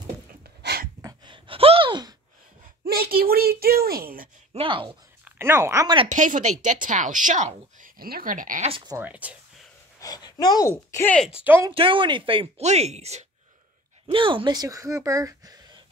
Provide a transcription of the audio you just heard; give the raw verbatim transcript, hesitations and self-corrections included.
Oh! Mickey, what are you doing? No, no, I'm gonna pay for the Deadpool show, and they're gonna ask for it. No, kids, don't do anything, please. No, Mister Cooper.